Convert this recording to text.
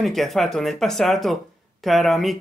Che ha fatto nel passato, caro amico.